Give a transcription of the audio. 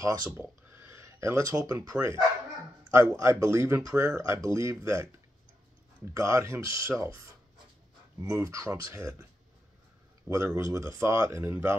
Possible. And let's hope and pray. I believe in prayer. I believe that God himself moved Trump's head, whether it was with a thought, an